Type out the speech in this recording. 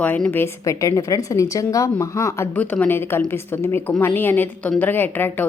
Coin వేసి పెట్టండి friends. నిజంగా మహా అద్భుతం అనేది కనిపిస్తుంది మీకు. మనీ అనేది తొందరగా అట్రాక్ట్.